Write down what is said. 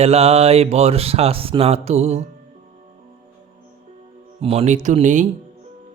বেলায় বর্ষা স্নাত, মনে তো নেই।